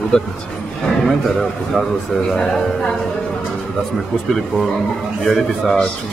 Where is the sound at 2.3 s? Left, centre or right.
Centre.